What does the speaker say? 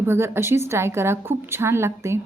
भगर अशीच ट्राय करा, खूप छान लागते.